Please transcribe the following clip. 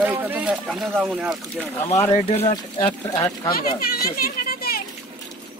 আমার এটা এক খান গাছ।